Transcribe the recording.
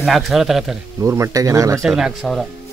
4,000 ತಗೋತಾರೆ. 100 ಮೊಟ್ಟೆಗೆ 4,000.